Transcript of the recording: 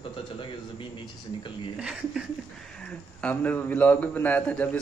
पता चला कि ज़मीन नीचे से निकल गई है। हमने वो व्लॉग भी बनाया था जब।